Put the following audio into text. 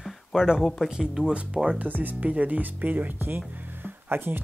Guarda-roupa aqui, duas portas, espelho ali, espelho aqui. Aqui a gente